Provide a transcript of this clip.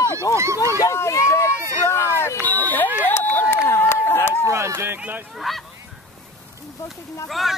Keep going, keep going, Jake. Jake, run! Yeah, first down. Nice run, Jake. Nice run. Run!